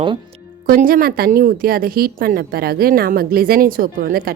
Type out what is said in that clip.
கொஞ்சமாக தண்ணி ஊற்றி அதை ஹீட் பண்ண பிறகு நாம் கிளிசரின் சோப்பு வந்து கட்